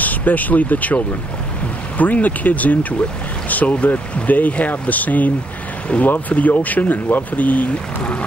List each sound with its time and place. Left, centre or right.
0.0 s speech: left
3.4 s boat: left
3.7 s speech: left
8.0 s speech: left